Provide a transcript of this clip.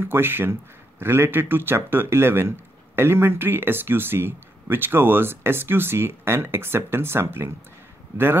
Question related to chapter 11, Elementary SQC, which covers SQC and acceptance sampling. There